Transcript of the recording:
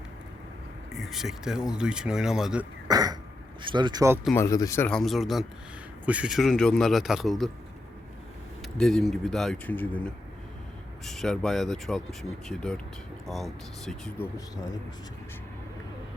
Yüksekte olduğu için oynamadı. Kuşları çoğalttım arkadaşlar. Hamza oradan kuş uçurunca onlara takıldı. Dediğim gibi daha üçüncü günü. Kuşlar bayağı da çoğaltmışım. 2, 4, 6, 8, 9 tane kuş çıkmış.